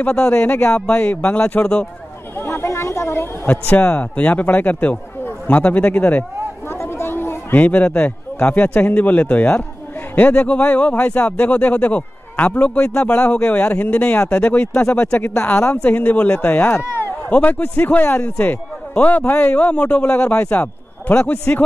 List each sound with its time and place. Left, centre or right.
0.0 s speech: centre
2.3 s a woman's voice: left
6.7 s a man's voice: left